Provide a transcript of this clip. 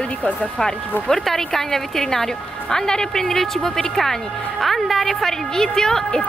Di cosa fare, tipo portare i cani dal veterinario, andare a prendere il cibo per i cani, andare a fare il video e